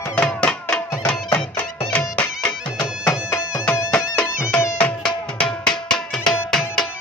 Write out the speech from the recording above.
(no speech)